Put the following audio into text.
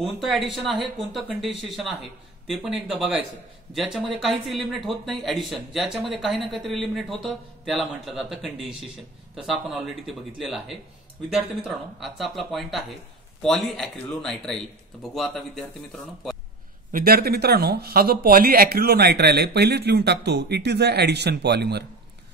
कोणतं ॲडिशन आहे, कोणतं कंडेन्सेशन आहे ते पण एकदा बघायचं. ज्याच्यामध्ये काहीच एलिमिनेट होत नाही ॲडिशन, ज्याच्यामध्ये काही ना काहीतरी एलिमिनेट होतं त्याला म्हटलं जातं कंडेन्सेशन. तसं आपण ऑलरेडी ते बघितलेलं आहे. विद्यार्थी मित्रांनो, आजचा आपला पॉईंट आहे पॉली ॲक्रिलोनायट्राईल. तर बघू आता विद्यार्थी मित्रांनो, हा जो पॉली ॲक्रिलोनायट्राईल आहे पहिलेच लिहून टाकतो, it is a addition polymer.